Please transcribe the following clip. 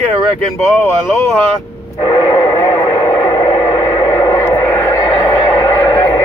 Yeah, Wrecking Ball, aloha.